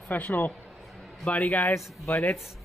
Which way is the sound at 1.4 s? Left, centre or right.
Left.